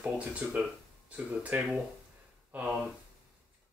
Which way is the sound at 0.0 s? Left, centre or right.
Right.